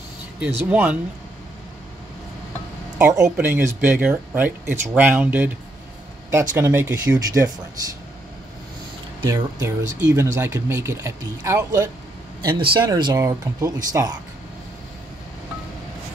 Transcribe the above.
Is one, our opening is bigger, right? It's rounded. That's going to make a huge difference. They're as even as I could make it at the outlet, and the centers are completely stock.